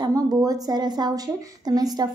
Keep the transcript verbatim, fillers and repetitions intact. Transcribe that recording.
આમાં બહુ જ સરસ આવશે. તમે સ્ટફ